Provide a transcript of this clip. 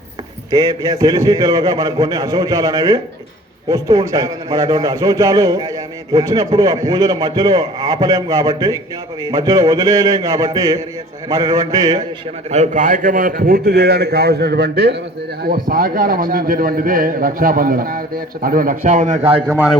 తెలిసి తెలవక మనకు కొన్ని అశౌచాలు అనేవి వస్తూ ఉంటాయి. మరి అటువంటి అశౌచాలు వచ్చినప్పుడు ఆ పూజల మధ్యలో ఆపలేం కాబట్టి, మధ్యలో వదిలేయలేం కాబట్టి, మరి అటువంటి ఆ యొక్క కార్యక్రమాన్ని పూర్తి చేయడానికి కావాల్సినటువంటి ఓ సహకారం అందించేటువంటిదే రక్షాబంధనం. అటువంటి రక్షాబంధన కార్యక్రమాన్ని.